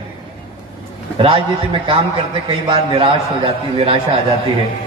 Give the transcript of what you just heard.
राजनीति में काम करते कई बार निराशा आ जाती है।